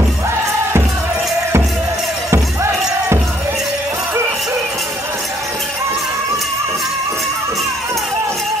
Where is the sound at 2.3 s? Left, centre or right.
Right.